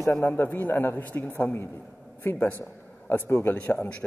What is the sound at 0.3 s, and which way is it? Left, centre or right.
A man's voice, left.